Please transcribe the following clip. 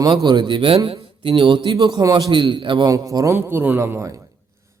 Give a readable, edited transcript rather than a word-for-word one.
ক্ষমা করে দিবেন। তিনি অতীব ক্ষমাশীল এবং পরম করুণাময়।